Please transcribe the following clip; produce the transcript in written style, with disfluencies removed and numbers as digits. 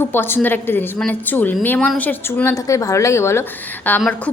খুব পছন্দের একটা জিনিস, মানে চুল। মেয়ে মানুষের চুল না থাকলে ভালো লাগে বলো? আমার খুব।